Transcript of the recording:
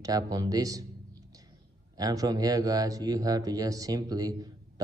Tap on this, and from here guys, you have to just simply